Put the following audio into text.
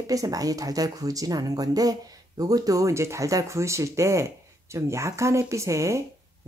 햇빛에 많이 달달 구우진 않은 건데, 요것도 이제 달달 구우실 때 좀 약한 햇빛에.